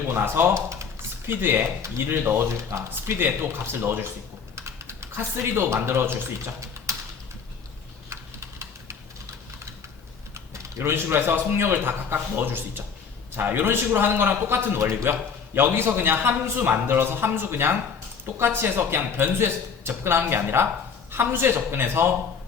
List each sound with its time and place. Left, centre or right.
0.1 s a man's voice: right
8.1 s typing: right
10.3 s a man's voice: right